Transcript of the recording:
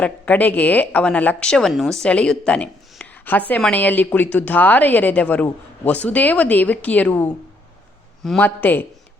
ಕಡೆಗೆ ಅವನ ಲಕ್ಷ್ಯವನ್ನು ಸೆಳೆಯುತ್ತಾನೆ. ಹಸೆಮಣೆಯಲ್ಲಿ ಕುಳಿತು ಧಾರೆ ಎರೆದವರು ವಸುದೇವ ದೇವಕಿಯರು. ಮತ್ತೆ.